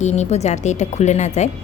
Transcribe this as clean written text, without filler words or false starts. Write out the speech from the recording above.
নিব যাতে এটা খুলে না যায়।